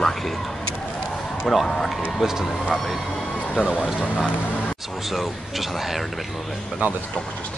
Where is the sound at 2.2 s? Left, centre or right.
Centre.